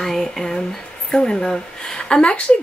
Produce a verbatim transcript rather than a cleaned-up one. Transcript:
I am so in love. I'm actually